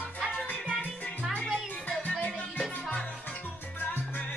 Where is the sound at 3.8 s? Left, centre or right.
Left.